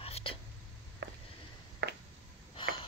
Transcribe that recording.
Left.